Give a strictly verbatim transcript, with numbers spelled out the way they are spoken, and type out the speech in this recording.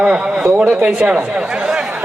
ದೌಡ ಕೈಸ್ಯಾಳ.